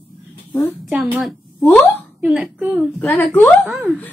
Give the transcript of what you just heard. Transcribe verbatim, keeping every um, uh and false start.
ចាំអត់ អូ ខ្ញុំអ្នកគូ គាត់អ្នកគូ។